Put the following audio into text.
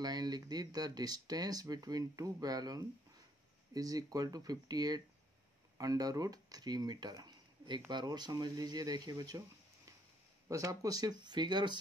Line लिख दी, the distance between two balloon is equal to 58 under root 3 metre. एक बार और समझ लीजिए। देखिए बच्चों, बस आपको सिर्फ फिगर।